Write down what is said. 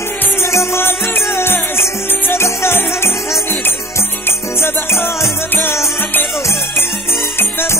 سلام على الناس تبع حالهم حميد، تبع حالهم حميد. ما.